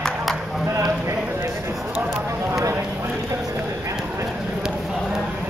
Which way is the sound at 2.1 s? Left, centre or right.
Right.